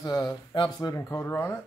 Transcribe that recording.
Absolute encoder on it.